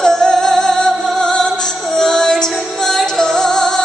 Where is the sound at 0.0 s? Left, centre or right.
Centre.